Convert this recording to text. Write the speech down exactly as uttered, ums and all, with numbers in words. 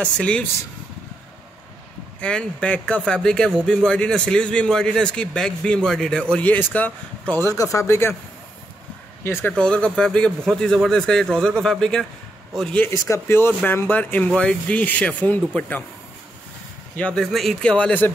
Sleeves and back का fabric है वो भी एम्ब्रॉयडर्ड है, स्लीव्स भी एम्ब्रॉयडर्ड है, इसकी बैक भी एम्ब्रॉयडर्ड है। और ये इसका ट्राउज़र का फैब्रिक है, ये इसका ट्राउज़र का फैब्रिक है, बहुत ही ज़बरदस्त इसका ये ट्राउज़र का फैब्रिक है। और ये इसका प्योर बैम्बर एम्ब्रॉयडरी शेफून दुपट्टा, ये आप देखते हैं ईद के हवाले से।